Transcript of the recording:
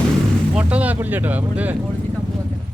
Photo നോക്കില്ല കേട്ടോ അവിടുത്തെ.